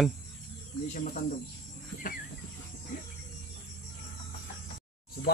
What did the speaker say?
Hindi siya matandog.